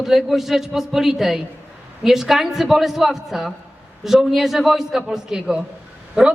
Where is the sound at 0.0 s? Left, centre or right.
Centre.